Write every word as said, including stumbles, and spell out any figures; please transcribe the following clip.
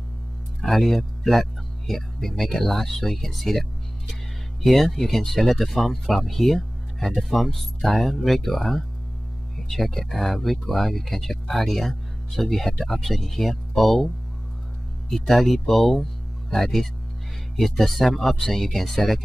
Arial Black. Here we make it large so you can see that. Here you can select the font from here, and the font style regular. You check it, uh, regular, you can check Arial. So we have the option here, bold, italic bold, like this. It's the same option you can select.